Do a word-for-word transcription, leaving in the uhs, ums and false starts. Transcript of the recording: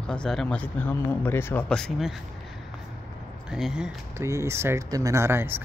ख़ास मस्जिद में हम उम्रे से वापसी में आए हैं। तो ये इस साइड पे मीनारा है इसका।